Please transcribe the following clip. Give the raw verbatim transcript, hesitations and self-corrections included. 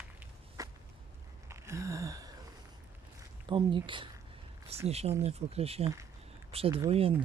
Pomnik wzniesiony w okresie przedwojennym.